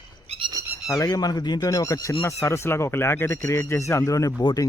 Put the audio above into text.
అలాగే మనకు దీంట్లోనే ఒక చిన్న సరస్సు లాగా ఒక లేక్ అయితే క్రియేట్ చేసి అందులోనే బోటింగ్.